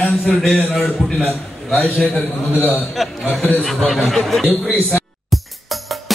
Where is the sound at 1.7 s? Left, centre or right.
Left.